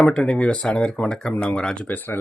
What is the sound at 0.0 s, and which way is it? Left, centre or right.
Speech, left.